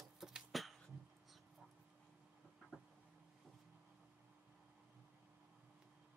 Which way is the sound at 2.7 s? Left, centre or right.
Centre.